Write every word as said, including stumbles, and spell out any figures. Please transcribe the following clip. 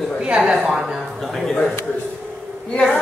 We have that bond now. I guess. You guys.